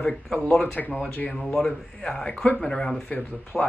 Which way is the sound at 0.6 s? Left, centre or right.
Left.